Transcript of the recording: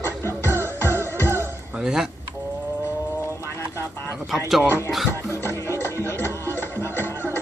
ไปเลยฮะ แล้วก็พับจอครับ